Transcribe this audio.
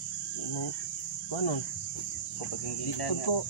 Imong kuanon. Ko paging Di pud ko.